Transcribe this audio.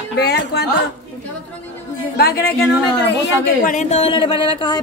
Vea cuánto. Va a creer que no me creían que $40 vale la caja de